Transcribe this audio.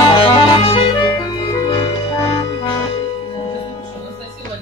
Анастасия.